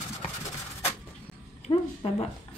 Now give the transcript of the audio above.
Taba.